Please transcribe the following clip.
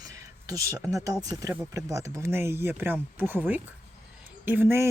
Тож Наталці треба придбати, бо в неї є прям пуховик, і в неї.